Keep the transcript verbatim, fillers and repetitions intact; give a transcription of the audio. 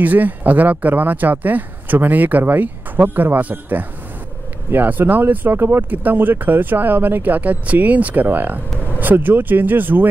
चीज़ें अगर आप करवाना चाहते हैं, जो मैंने ये करवाई, वो आप करवा सकते हैं। Yeah, so now let's talk about कितना मुझे खर्च आया और मैंने क्या क्या चेंज करवाया। सो, जो चेंजेस हुए।